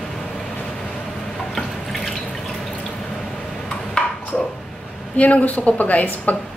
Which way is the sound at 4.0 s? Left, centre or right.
Left.